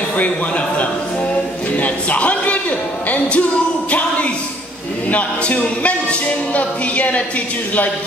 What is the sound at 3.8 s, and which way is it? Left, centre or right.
A capella, left.